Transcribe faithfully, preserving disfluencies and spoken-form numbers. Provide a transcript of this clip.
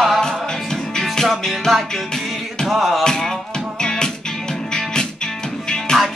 You strum me like a guitar. I